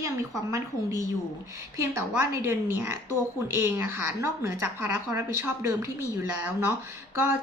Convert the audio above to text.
ยังมีความมั่นคงดีอยู่ เพียงแต่ว่าในเดือนนี้ตัวคุณเองอะค่ะนอกเหนือจากภาระความรับผิดชอบเดิมที่มีอยู่แล้วเนาะก็